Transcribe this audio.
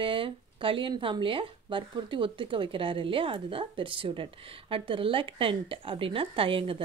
கலியன் ஃபேமிலியை வற்புறுத்தி ஒத்துக்க வைக்கிறாரு இல்லையா, அதுதான் பெர்சூடட். அடுத்து ரிலக்டன்ட் அப்படின்னா தயங்குதல்.